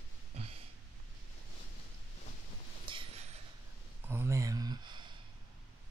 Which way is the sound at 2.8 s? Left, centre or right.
Right.